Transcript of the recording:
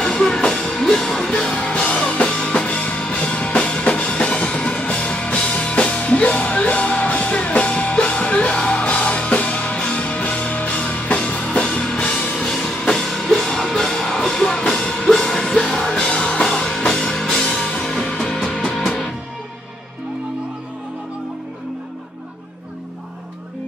You know you're lost in the light. Come out from the shadow.